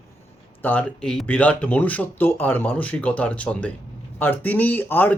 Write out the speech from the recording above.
তার এই বিরাট মনুষ্যত্ব আর মানসিকতার ছন্দে। আর তিনি আর